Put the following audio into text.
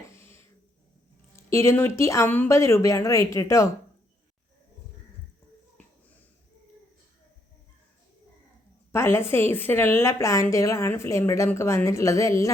250 രൂപയാണ് റേറ്റ് കേട്ടോ. പല സൈസിലുള്ള പ്ലാന്റുകളാണ് ഫ്ലെയിം റെഡ് നമുക്ക് വന്നിട്ടുള്ളത്. എല്ലാം.